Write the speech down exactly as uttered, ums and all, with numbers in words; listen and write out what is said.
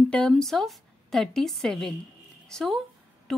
In terms of thirty-seven. So